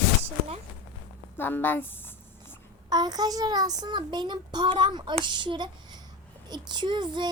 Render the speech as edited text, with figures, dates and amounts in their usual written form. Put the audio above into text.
Şimdi. Lan ben Arkadaşlar, aslında benim param aşırı 200.